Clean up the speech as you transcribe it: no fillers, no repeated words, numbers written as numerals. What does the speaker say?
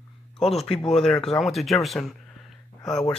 All those people were there because I went to Jefferson, where